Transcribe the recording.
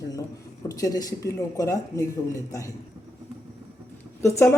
पुढची रेसिपी लवकरात मी घेऊन येत आहे. तर चला.